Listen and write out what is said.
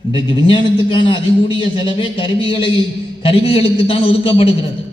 இன்றைக்கு விஞ்ஞானத்துக்கான அதிகூடிய செலவே கருவிகளுக்கு தான் ஒதுக்கப்படுகிறது.